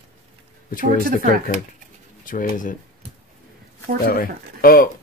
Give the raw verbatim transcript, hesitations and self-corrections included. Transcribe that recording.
Which way is the, the code card? Which way is it? Four that way. Front. Oh.